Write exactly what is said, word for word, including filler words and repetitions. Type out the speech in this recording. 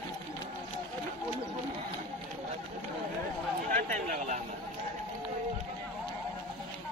Time लागला।